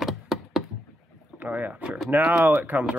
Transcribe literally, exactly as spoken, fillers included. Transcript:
Oh yeah, sure. Now it comes